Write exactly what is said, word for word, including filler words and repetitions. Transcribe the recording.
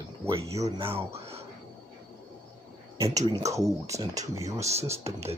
Where you're now entering codes into your system that